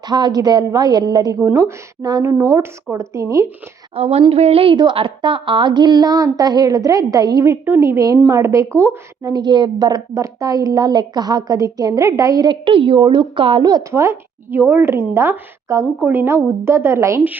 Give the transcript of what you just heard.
ಆಗಿದೆ ಅಲ್ವಾ ಎಲ್ಲರಿಗೂ? ನಾನು ನೋಟ್ಸ್ ಕೊಡ್ತೀನಿ. ಒಂದು ವೇಳೆ ಇದು ಅರ್ಥ ಆಗಿಲ್ಲ ಅಂತ ಹೇಳಿದ್ರೆ ದಯವಿಟ್ಟು ನೀವೇನು ಮಾಡಬೇಕು, ನನಗೆ ಬರ್ತಾ ಇಲ್ಲ ಲೆಕ್ಕ ಹಾಕೋದಕ್ಕೆ ಅಂದರೆ ಡೈರೆಕ್ಟು 7.25 ಅಥವಾ 7ರಿಂದ ಕಂಕುಳಿನ ಉದ್ದದ ಲೈನ್.